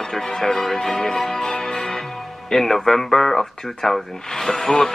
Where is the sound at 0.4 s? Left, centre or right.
Centre.